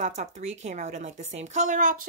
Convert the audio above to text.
Laptop 3 came out in like the same color option.